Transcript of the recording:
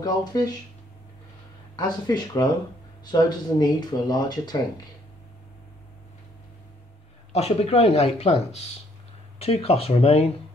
Goldfish? As the fish grow, so does the need for a larger tank. I shall be growing 8 plants, 2 Cosmorama,